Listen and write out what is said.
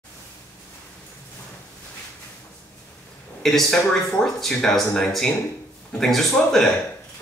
It is February 4th, 2019, and things are swell today.